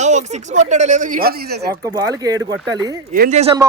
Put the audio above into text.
ఒక సిక్స్ కొట్టాడు లేదో వీడియో తీసేసి. ఒక్క బాల్కి 7 కొట్టాలి. ఏం చేశాను?